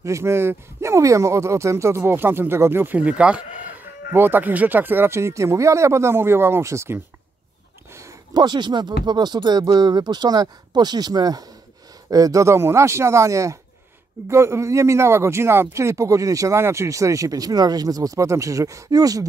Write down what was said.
Żeśmy, nie mówiłem o tym, to było w tamtym tygodniu w filmikach, bo o takich rzeczach raczej nikt nie mówi, ale ja będę mówił wam o wszystkim. Poszliśmy, po prostu to były wypuszczone, poszliśmy do domu na śniadanie. Nie minęła godzina, czyli pół godziny śniadania, czyli 45 minut, żeśmy z powrotem przyszli. Już.